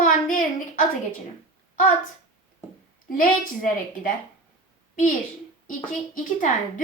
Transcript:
Zaman diğerindeki ata geçelim. At L çizerek gider. 1, 2, 2 tane.